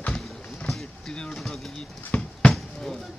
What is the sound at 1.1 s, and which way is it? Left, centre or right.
Speech, centre.